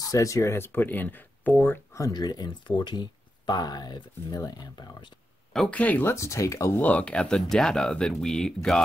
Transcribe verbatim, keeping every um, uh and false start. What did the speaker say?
It says here it has put in four hundred forty-five milliamp hours. Okay, let's take a look at the data that we got.